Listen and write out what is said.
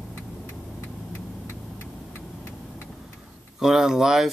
Going on live.